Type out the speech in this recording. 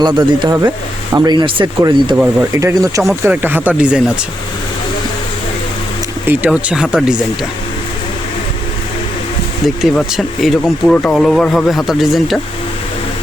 আলাদা দিতে হবে, আমরা ইনার সেট করে দিতে পারবো। এটা কিন্তু চমৎকার একটা হাতার ডিজাইন আছে। এইটা হচ্ছে হাতার ডিজাইনটা, দেখতেই পাচ্ছেন। এইরকম পুরোটা অল ওভার হবে হাতার ডিজাইনটা।